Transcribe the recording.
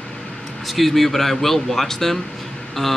Excuse me, but I will watch them.